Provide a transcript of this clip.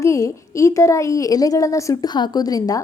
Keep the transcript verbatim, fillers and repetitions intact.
ಹಾಗೆಯೇ ಈ ಥರ ಈ ಎಲೆಗಳನ್ನು ಸುಟ್ಟು ಹಾಕೋದ್ರಿಂದ.